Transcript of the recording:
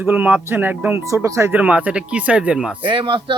এগুলো মাপছেন একদম ছোট সাইজের মাছ, এটা কি সাইজের মাছ? এই মাছটা।